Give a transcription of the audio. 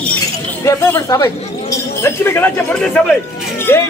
இது எப்பேற்பட்ட சபை? லட்சுமி கலாச்சார பொருந்த சபை.